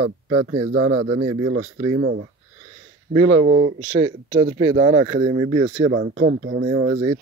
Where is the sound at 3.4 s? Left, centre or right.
Right.